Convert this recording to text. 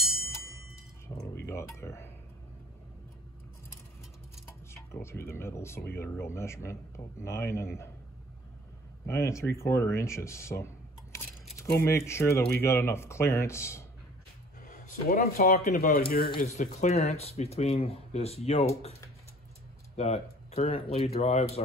So what do we got there? Let's go through the middle so we get a real measurement. About 9 3/4 inches. So let's go make sure that we got enough clearance. So what I'm talking about here is the clearance between this yoke that currently drives our